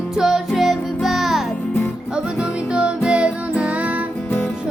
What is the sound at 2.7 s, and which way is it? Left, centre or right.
Music, centre.